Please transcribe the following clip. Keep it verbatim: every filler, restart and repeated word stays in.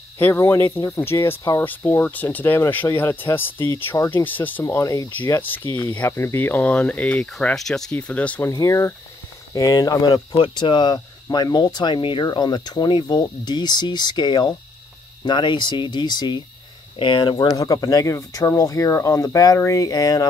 Hey everyone, Nathan here from J S Power Sports, and today I'm gonna show you how to test the charging system on a jet ski. Happen to be on a crash jet ski for this one here, and I'm gonna put uh, my multimeter on the twenty volt D C scale, not A C, D C, and we're gonna hook up a negative terminal here on the battery, and I'm